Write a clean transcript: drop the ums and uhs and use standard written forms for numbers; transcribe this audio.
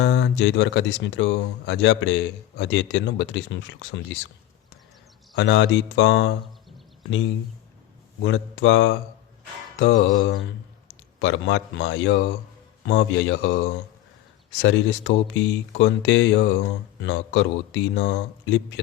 જય દ્વારકાધીશ મિત્રો, આજે આપણે અધ્યાય 13નો 32મો શ્લોક સમજીશું. અનાદિત્વા ગુણત્વા ત પરમાત્માય મવ્યય શરીરસ્થોપી કૌંતેય ન કરોતિ ન લિપ્યતે.